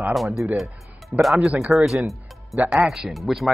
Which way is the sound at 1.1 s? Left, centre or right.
Right.